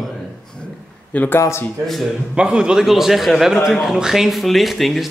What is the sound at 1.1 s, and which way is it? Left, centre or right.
Speech, left.